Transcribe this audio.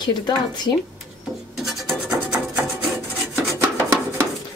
Kere daha atayım.